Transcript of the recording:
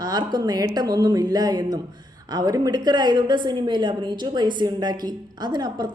ആർക്കും നേട്ടമൊന്നുമില്ല എന്നും അവർ മിടുക്കരായതുകൊണ്ട് സിനിമയിൽ അഭിനയിച്ചു, പൈസ ഉണ്ടാക്കി, അതിനപ്പുറത്ത്.